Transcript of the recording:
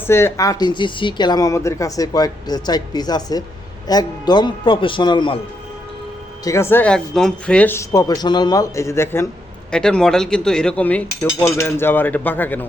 আছে 8 ইঞ্চি সি কেলাম আমাদের কাছে কয়েক 4 পিস আছে, একদম প্রফেশনাল মাল, ঠিক আছে, একদম ফ্রেশ প্রফেশনাল মাল। এই যে দেখেন, এটার মডেল কিন্তু এরকমই। কেউ বলবেন যে আবার এটা বাঁকা কেন?